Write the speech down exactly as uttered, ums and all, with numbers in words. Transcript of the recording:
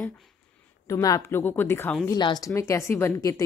तो मैं आप लोगों को दिखाऊंगी लास्ट में कैसी बन के।